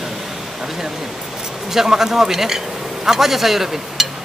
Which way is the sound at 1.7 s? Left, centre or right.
Centre.